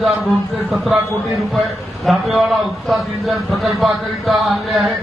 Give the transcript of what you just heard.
217 कोटी रुपये धापेवाडा उपसा सिंचन प्रकल्पाकरिता आणले आहे.